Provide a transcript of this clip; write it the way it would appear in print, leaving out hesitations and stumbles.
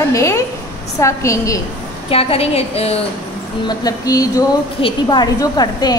ले सकेंगे। क्या करेंगे, मतलब कि जो खेती बाड़ी जो करते हैं।